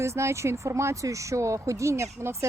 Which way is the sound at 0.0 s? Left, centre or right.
Right.